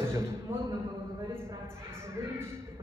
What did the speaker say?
Идет. Модно было говорить, практика все вылечит.